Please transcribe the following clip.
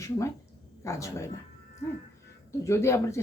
সময় কাজ হয় না। হ্যাঁ, তো যদি আমরা